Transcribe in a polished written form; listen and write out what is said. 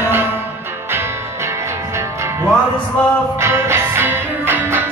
What is love but